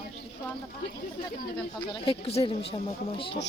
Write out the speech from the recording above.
Şu anda para getirmedim de ben pazara. Pek güzelmiş ama kumaşı.